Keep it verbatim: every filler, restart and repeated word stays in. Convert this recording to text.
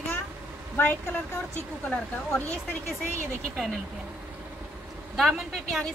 White colour का और चीकू colour का। और ये इस तरीके से ये देखिए पैनल पे है, दामन पे प्यारी।